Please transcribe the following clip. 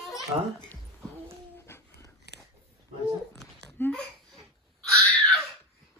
Huh?